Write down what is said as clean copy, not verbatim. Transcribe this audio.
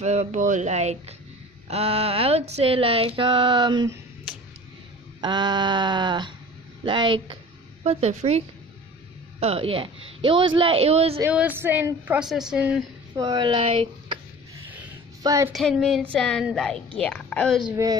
For about like I would say like what the freak? Oh yeah, it was saying processing for like 5-10 minutes, and like yeah, I was very.